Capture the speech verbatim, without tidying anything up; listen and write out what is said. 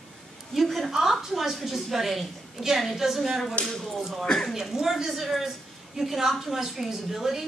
You can optimize for just about anything. Again, it doesn't matter what your goals are. You can get more visitors. You can optimize for usability.